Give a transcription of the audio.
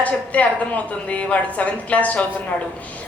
చెప్తే అర్థమవుతుంది? వాడు 7th class చదువుతున్నాడు.